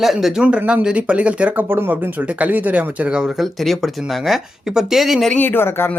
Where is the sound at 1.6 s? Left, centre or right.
Right.